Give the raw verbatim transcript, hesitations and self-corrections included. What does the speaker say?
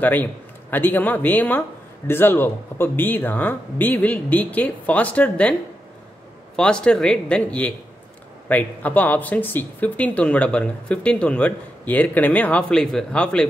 கரையும், அதிகமாக வேகமாக டிசால்வ் ஆகும். அப்போ பி தான், B will decay faster than faster rate than A, right? அப்போ option C. Fifteenth one வேர்டை பாருங்கள். Fifteenth one word ஏற்கனவே half life half life.